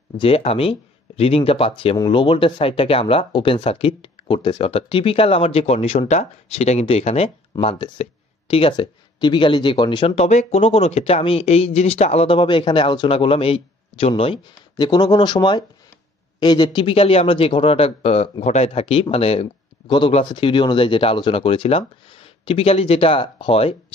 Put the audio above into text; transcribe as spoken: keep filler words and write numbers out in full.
যে আমি রিডিংটা পাচ্ছি এবং লো ভোল্টেজ সাইডটাকে আমরা ওপেন সার্কিট করতেছি, অর্থাৎ টিপিক্যাল আমার যে কন্ডিশনটা সেটা কিন্তু এখানে মানতেছে, ঠিক আছে, টিপিক্যালি যে কন্ডিশন। তবে কোনো কোনো ক্ষেত্রে আমি এই জিনিসটা আলাদাভাবে এখানে আলোচনা করলাম এই জন্যই যে কোনো কোনো সময় এই যে টিপিক্যালি আমরা যে ঘটনাটা ঘটায় থাকি, মানে গত ক্লাসে থিওরি অনুযায়ী যেটা আলোচনা করেছিলাম, টিপিক্যালি যেটা হয়।